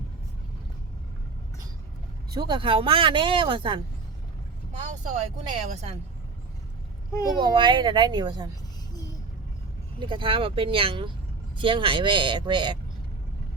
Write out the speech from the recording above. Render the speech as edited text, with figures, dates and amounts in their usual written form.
ชูกับเขามาแน่ว่าสัน มาเอาซอยกูแน่ว่าสัน กูบอกไว้แต่ได้นี่ว่าสัน นี่กระทามาเป็นหยังเชียงหายแหวกแหวก